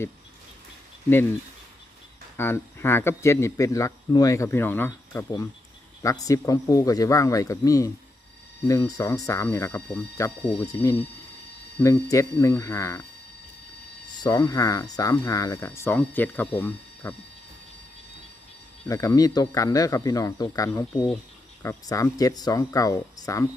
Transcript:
10 เน้น5กับ7นี่เป็นหลักหน่วยครับพี่น้องเนาะครับผมหลัก10ของปูก็จะว่างไว้กับมี1 2 3นี่แหละครับผมจับคู่ก็จะมี17 15 25 35แล้วก็27ครับผมครับ แล้วก็มีตัวกันเด้อครับพี่น้องตัวกันของปูครับ37 29 3